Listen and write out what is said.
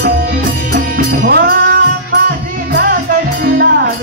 हो.